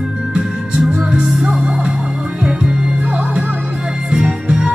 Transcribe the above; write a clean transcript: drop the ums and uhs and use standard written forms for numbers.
추억 속에 웃고 울던.